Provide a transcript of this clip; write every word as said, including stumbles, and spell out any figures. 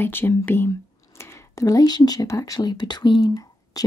Jim Beam. The relationship actually between